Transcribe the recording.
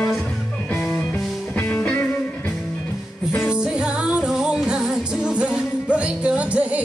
You stay out all night till the break of day.